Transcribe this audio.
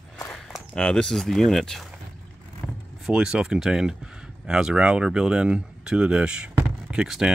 This is the unit, fully self-contained. It has a router built in to the dish, kickstand.